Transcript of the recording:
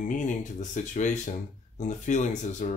Meaning to the situation, then the feelings as a